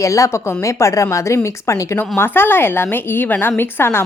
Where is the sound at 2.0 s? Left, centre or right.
Left.